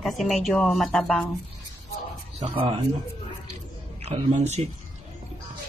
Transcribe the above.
Kasi medyo matabang. Saka ano, kalamansi.